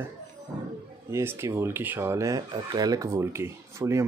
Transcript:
ये इसकी वूल की शॉल है, एक्रेलिक वूल की, फुली।